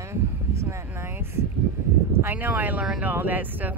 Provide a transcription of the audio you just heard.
Isn't that nice? I know I learned all that stuff.